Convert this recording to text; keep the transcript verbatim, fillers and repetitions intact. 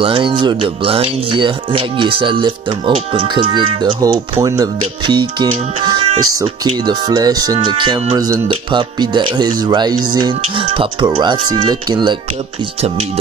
Blinds or the blinds, yeah, I guess I left them open cause of the whole point of the peeking. It's okay, the flash and the cameras and the poppy that is rising. Paparazzi looking like puppies to me.